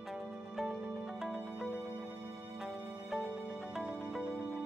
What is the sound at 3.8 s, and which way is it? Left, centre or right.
Music, centre.